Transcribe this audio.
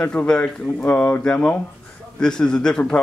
CenTraVac demo. This is a different power.